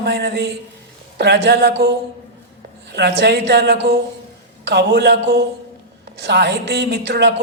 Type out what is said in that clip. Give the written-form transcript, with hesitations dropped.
మైనది. ప్రజలకు, రచయితలకు, కవులకు, సాహితీ మిత్రులకు.